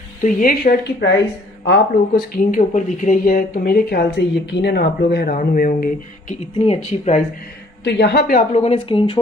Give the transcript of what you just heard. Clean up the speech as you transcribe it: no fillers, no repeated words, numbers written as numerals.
तो ये शर्ट की प्राइस आप लोगों को स्क्रीन के ऊपर दिख रही है, तो मेरे ख्याल से यकीनन आप लोग हैरान हुए होंगे कि इतनी अच्छी प्राइस। तो यहाँ पे आप लोगों ने स्क्रीनशॉट।